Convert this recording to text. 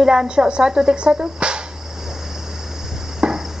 Shot 1 take 1.